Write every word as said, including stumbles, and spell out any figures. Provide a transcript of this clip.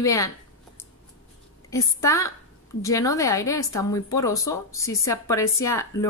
Vean, está lleno de aire, está muy poroso, sí se aprecia.